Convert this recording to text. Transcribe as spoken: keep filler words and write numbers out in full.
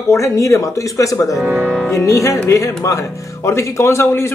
Code है नी रे मा, तो इसको ऐसे बजाएंगे, ये नी है, रे है, मा है। और देखिए कौन सा उंगली।